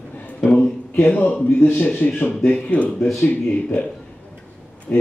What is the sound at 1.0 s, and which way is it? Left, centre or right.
Speech, left.